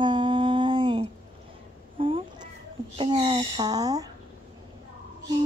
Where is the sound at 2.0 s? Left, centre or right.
Centre.